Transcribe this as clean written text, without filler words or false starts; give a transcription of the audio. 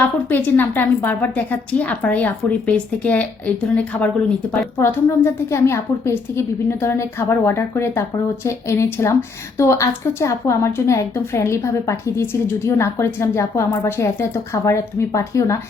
আপুর পেজের নামটা আমি বারবার দেখাচ্ছি, আপনারা এই আপুর এই পেজ থেকে এই ধরনের খাবারগুলো নিতে পারেন। প্রথম রমজান থেকে আমি আপুর পেজ থেকে বিভিন্ন ধরনের খাবার অর্ডার করে তারপরে হচ্ছে এনেছিলাম। তো আজকে হচ্ছে আপু আমার জন্য একদম ফ্রেন্ডলিভাবে পাঠিয়ে দিয়েছিল, যদিও না করেছিলাম যে আপু আমার বাসায় এত এত খাবার তুমি পাঠিও না।